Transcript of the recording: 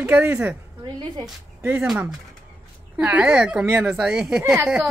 ¿Qué dice? Abril dice. ¿Qué dice, mamá? Ah, comiendo está ahí.